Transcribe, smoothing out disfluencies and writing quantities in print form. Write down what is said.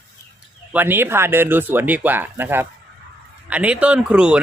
วันนี้พาเดินดูสวนดีกว่านะครับ อันนี้ต้นครู